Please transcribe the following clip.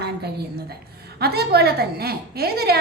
കഴിയുന്നത്. അതേപോലെ തന്നെ ഏത്